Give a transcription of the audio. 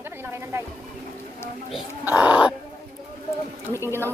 Ah! Kumiking na.